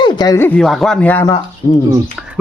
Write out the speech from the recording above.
ใจคือสิวากว่านแฮงเนาะ